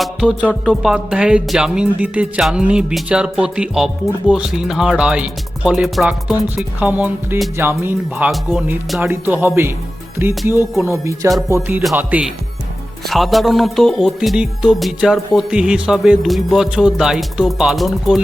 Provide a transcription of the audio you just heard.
পার্থ চট্টোপাধ্যায়ের জামিন দিতে চাননি বিচারপতি অপূর্ব সিনহা রায়। ফলে প্রাক্তন শিক্ষামন্ত্রীর জামিন ভাগ্য নির্ধারিত হবে তৃতীয় কোনো বিচারপতির হাতে। সাধারণত অতিরিক্ত বিচারপতি হিসাবে 2 বছর দায়িত্ব পালন করলে।